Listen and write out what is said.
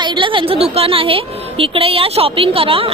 साईडला त्यांचं दुकान आहे, इकडे या, शॉपिंग करा.